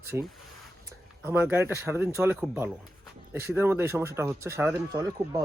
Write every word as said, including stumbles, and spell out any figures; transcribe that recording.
আমার গাড়িটা সারাদিন চলে খুব ভালো, এই শীতের মধ্যে এই সমস্যাটা হচ্ছে, সারাদিন চলে খুব ভালো।